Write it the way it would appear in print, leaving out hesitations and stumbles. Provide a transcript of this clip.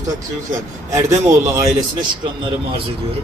Külker, Erdemoğlu ailesine şükranlarımı arz ediyorum.